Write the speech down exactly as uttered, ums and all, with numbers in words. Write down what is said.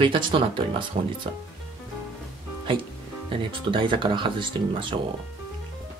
いたちとなっております、本日は。はい。でね、ちょっと台座から外してみましょう。